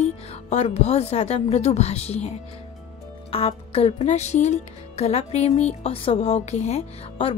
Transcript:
और बहुत ज़्यादा मृदुभाषी हैं। आप कल्पनाशील, कला प्रेमी और स्वभाव के हैं और।